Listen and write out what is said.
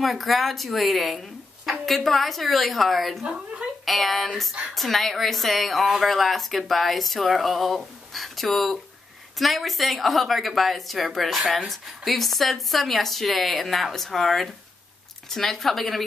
We're graduating. Goodbyes are really hard. And tonight we're saying all of our last goodbyes to tonight we're saying all of our goodbyes to our British friends. We've said some yesterday and that was hard. Tonight's probably going to be